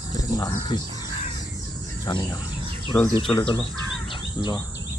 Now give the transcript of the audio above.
এটার নাম কি জানি না। উড়াল দিয়ে চলে গেল।